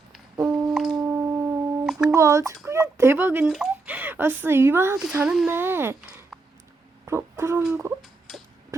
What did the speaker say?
오, 그거 아주 그냥 대박인데? 아싸, 이마하기 잘했네. 그런 거.